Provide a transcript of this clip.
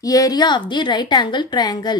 Area of the right angle triangle.